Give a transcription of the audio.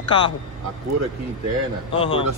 Carro. A cor aqui interna, a cor da